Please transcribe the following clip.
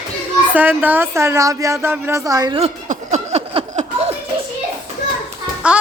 Sen Rabia'dan biraz ayrıl. 6 kişiyiz.